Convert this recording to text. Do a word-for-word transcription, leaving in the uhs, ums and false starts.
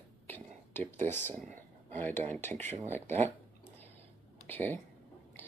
You can dip this in iodine tincture like that. Okay.